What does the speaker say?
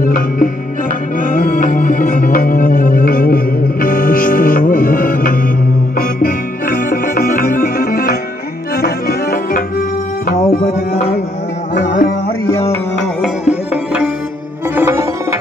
پا به دریا.